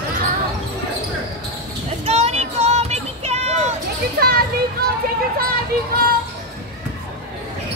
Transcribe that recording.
Let's go, Nico. Make it count. Take your time, Nico. Take your time, Nico.